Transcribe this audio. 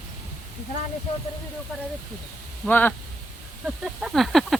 इकडं आल्याशिवाय तर व्हिडिओ करायला भेटतील. मग.